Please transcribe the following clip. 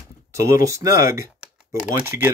It's a little snug, but once you get